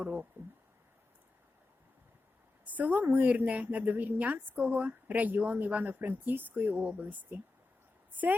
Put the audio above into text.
Року. Село Мирне Надвірнянського району Івано-Франківської області. Це